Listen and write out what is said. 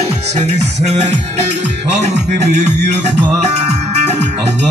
Seni seven kalbimi yıkma. Allah.